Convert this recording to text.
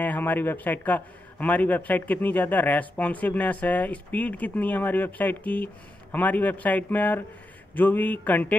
हमारी वेबसाइट का, हमारी वेबसाइट कितनी ज़्यादा रेस्पॉन्सिवनेस है, स्पीड कितनी है हमारी वेबसाइट की, हमारी वेबसाइट में और जो भी कंटेंट।